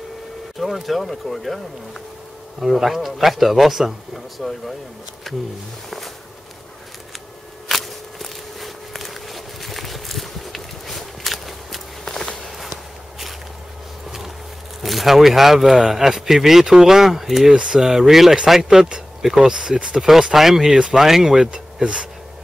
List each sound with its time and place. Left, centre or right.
0.6 s speech: centre
2.6 s speech: centre
7.6 s a sound: centre
12.4 s walk: centre
14.8 s speech: centre